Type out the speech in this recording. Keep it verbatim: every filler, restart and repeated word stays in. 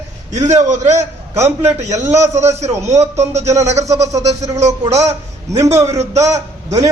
ಇಲ್ಲದೆ ಹೋದ್ರೆ ಕಂಪ್ಲೀಟ್ ಎಲ್ಲಾ ಸದಸ್ಯರು, ಮೂವತ್ತೊಂದು ಜನ ನಗರಸಭಾ ಸದಸ್ಯರುಗಳು ಕೂಡ ನಿಮ್ಮ ವಿರುದ್ಧ ಧ್ವನಿ.